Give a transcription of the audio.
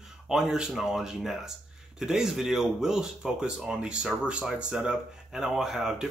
on your Synology NAS. Today's video will focus on the server-side setup, and I will have